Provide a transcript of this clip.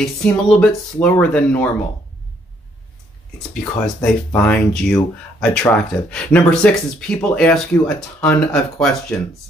They seem a little bit slower than normal. It's because they find you attractive. Number 6 is people ask you a ton of questions.